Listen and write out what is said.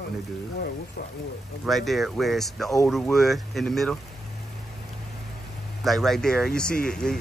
When they do. What? What's up? What? Right there, where it's the older wood in the middle. Like right there, you see it.